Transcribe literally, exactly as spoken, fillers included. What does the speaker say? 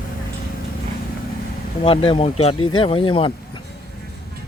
มอนได้มองจอดดีแท้พะยมอน